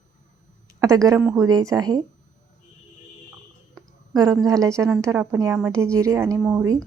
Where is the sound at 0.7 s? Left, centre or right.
Centre.